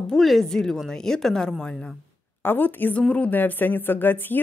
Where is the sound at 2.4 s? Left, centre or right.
Left.